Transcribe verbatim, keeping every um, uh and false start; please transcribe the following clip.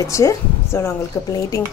So நான் உங்களுக்கு plating.